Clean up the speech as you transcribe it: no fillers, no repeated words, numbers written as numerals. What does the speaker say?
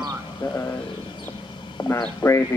Mass grave.